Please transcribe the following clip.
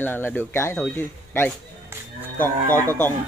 Là được cái thôi chứ. Đây, con coi coi con.